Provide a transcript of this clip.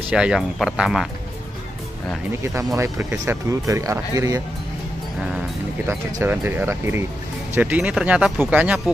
Yang pertama. Nah, ini kita mulai bergeser dulu dari arah kiri ya. Nah, ini kita berjalan dari arah kiri. Jadi ini ternyata bukanya.